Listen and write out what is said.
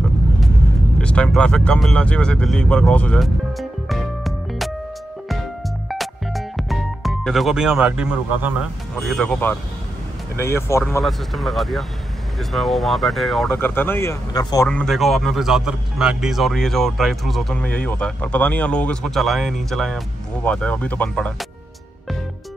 इस time traffic कम मिलना चाहिए, वैसे दिल्ली एक बार क्रॉस हो जाए। ये देखो अभी यहाँ मैकडी में रुका था मैं, और ये देखो बाहर इन्हें ये फॉरेन वाला सिस्टम लगा दिया जिसमें वो वहाँ बैठे ऑर्डर करता है ना। ये अगर फॉरेन में देखो आपने तो ज़्यादातर मैकडीज और ये जो ड्राइव थ्रूज होते हैं उनमें यही होता है, पर पता नहीं लोग इसको चलाएं नहीं चलाएं वो बात है, अभी तो बंद पड़ा है।